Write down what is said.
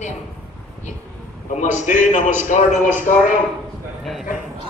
Them. Namaste, namaskar, namaskaram.